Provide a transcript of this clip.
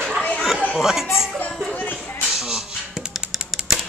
What? Oh.